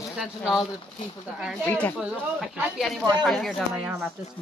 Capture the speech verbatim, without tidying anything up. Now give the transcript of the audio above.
Representing all the people that aren't Rita. I can't be any more happier than I am at this.